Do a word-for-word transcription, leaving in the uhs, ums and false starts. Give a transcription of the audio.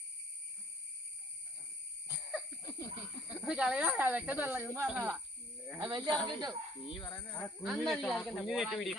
കളയാ വെക്കത്തല്ല, ചുമ്മാ പറഞ്ഞതാ. അത് വലിയ ഇറക്കിട്ടു. നീ പറയുന്ന. കുഞ്ഞു നെട്ട് പിടി.